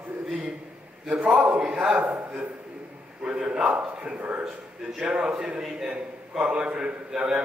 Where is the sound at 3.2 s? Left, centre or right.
Right.